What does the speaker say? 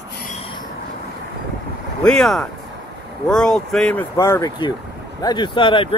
Leon's world famous barbecue. I just thought I'd bring